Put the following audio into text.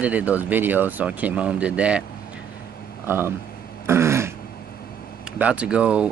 Edited those videos, so I came home, did that. About to go.